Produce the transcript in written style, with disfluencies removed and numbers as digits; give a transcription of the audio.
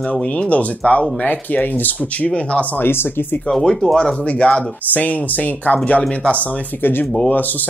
né, o Windows e tal, o Mac é indiscutível em relação a isso. Aqui fica 8 horas ligado, sem cabo de alimentação e fica de boa, sossegado.